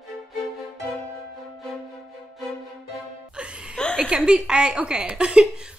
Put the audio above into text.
It can be, okay.